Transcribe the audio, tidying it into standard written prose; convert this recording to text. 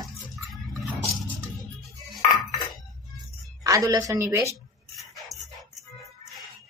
આદુ લસણની પેસ્ટ.